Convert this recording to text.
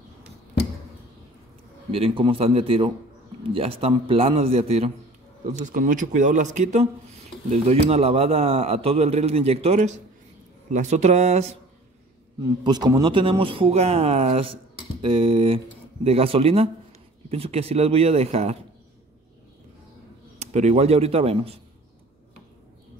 Miren cómo están de a tiro. Ya están planas de a tiro. Entonces con mucho cuidado las quito. Les doy una lavada a todo el riel de inyectores. Las otras, pues como no tenemos fugas de gasolina, yo pienso que así las voy a dejar. Pero igual ya ahorita vemos.